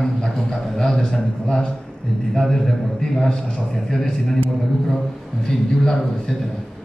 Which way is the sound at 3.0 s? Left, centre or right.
Centre.